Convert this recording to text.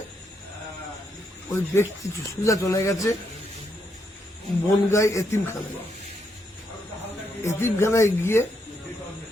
ওই ব্যক্তি সোজা চলে গেছে বনগাঁয় এতিমখানায়। এতিমখানায় গিয়ে।